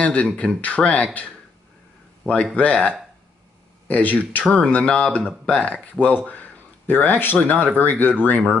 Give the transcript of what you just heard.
And contract like that as you turn the knob in the back. Well, they're actually not a very good reamer.